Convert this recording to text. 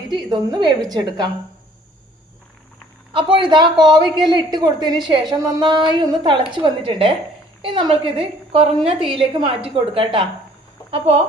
ഇതൊന്ന് വേവിച്ചെടുക്കാം. അപ്പോൾ ഇതാ കോവയ്ക്കെല്ലാം ഇട്ട് കൊടുത്തതിന് ശേഷം നന്നായി ഒന്ന് തിളച്ച് വന്നിട്ടുണ്ട്. ഇനി നമ്മൾക്കിത് കുറഞ്ഞ തീയിലേക്ക് മാറ്റി കൊടുക്കാം കേട്ടോ. അപ്പോൾ